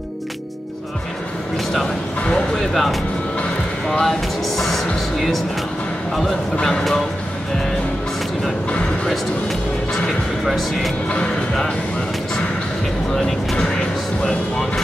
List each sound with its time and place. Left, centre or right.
2.5 s speech: centre
3.8 s speech: centre
4.6 s speech: centre
6.5 s speech: centre
10.4 s speech: centre
13.1 s speech: centre